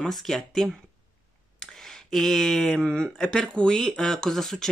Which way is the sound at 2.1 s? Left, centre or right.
Centre.